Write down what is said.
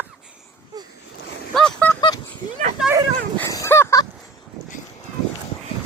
Yine sayıyorum.